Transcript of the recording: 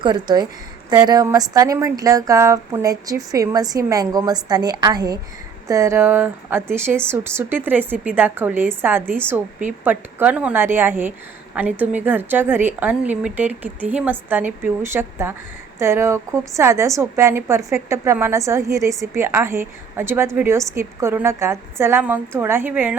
करतोय. तर मस्तानी म्हटलं का पुण्याची फेमस ही मँगो मस्तानी आहे. तर अतिशय सुटसुटीत रेसिपी दाखवली, साधी सोपी पटकन होणारी आहे आणि तुम्ही घरच्या घरी अनलिमिटेड कितीही मस्तानी पिऊ शकता. तर खूप साध्या सोप्या आणि परफेक्ट प्रमाणासह ही रेसिपी आहे. अजिबात व्हिडिओ स्किप करू नका. चला मग थोडाही वेळ.